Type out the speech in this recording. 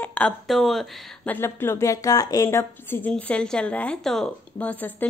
अब तो मतलब क्लोविया का end of season sale चल रहा है तो बहुत सस्ते।